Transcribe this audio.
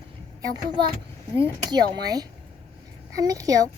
แอลพูดว่าเขียวไหม ถ้าไม่เขียว